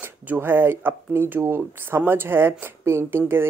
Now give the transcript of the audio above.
जो है अपनी जो समझ है पेंटिंग के।